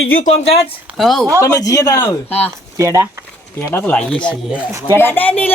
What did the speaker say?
ગયું કામકાજ? હઉ. તમે જઈએ તાણ હવે. હા. પેડા. પેડા તો લાવીએ છીએ. પેડા. નહીં.